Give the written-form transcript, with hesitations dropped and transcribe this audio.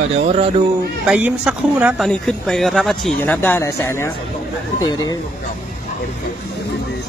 เดี๋ยวเราดูไปยิ้มสักครู่นะครับตอนนี้ขึ้นไปรับอาชีพอยู่นะครับได้หลายแสนเนี่ย พี่ติ๋วดี